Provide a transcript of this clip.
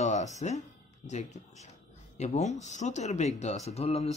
আছে যে এবং স্রোতের বেগ দেওয়া আছে। ধরলাম যে।